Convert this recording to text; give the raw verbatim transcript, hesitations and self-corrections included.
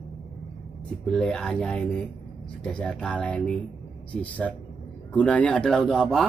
Di belekannya ini sudah saya taleni siset. Gunanya adalah untuk apa?